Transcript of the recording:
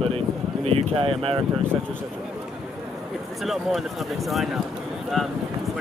But in the UK, America, etc., etc. It's a lot more in the public's eye now. When